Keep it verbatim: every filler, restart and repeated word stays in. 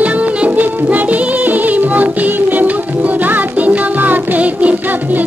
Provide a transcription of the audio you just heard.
ने जिस घड़ी मोती में मुस्कुराती नवासे की शक्ल।